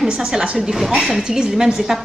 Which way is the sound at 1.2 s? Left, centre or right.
Right.